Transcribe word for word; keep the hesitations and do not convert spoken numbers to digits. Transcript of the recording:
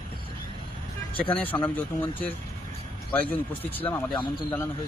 ক্ষেত্রে। সেখানে সংগ্রামী যৌথ মঞ্চের কয়েকজন উপস্থিত ছিলাম, আমাদের আমন্ত্রণ জানানো হয়েছে।